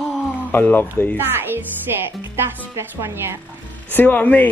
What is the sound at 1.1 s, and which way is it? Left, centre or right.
Speech, right.